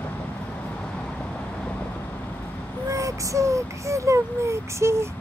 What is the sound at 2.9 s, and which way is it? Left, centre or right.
Child singing, right.